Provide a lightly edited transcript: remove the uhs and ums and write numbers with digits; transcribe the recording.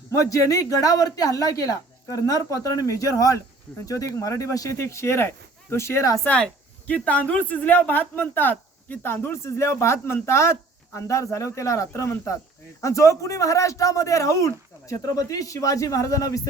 मग ज्यांनी गडावरती हल्ला केला, कर्नल पॉटर आणि मेजर हॉल्ट, त्यांच्यावरती एक मराठी भाषेत एक शेर आहे. तो शेर असा आहे की तांदूळ शिजल्यावर भात म्हणतात, की तांदूळ शिजल्यावर भात म्हणतात, अंधार झाल्यावर त्याला रात्र म्हणतात. आणि जो कुणी महाराष्ट्रामध्ये राहून छत्रपती शिवाजी महाराजांना विसर.